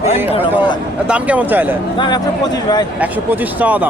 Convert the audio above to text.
দাম কেমন চাইলে? দাম 125 ভাই। 125 চাওয়া দাম।